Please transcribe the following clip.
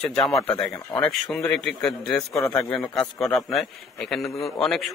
জামাটা দেখেন, অনেক সুন্দর একটি ড্রেস করা থাকবে, কাজ করা আপনার এখানে অনেক।